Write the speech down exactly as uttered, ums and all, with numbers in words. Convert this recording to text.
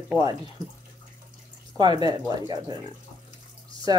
Blood. It's quite a bit of blood you gotta put in it. So.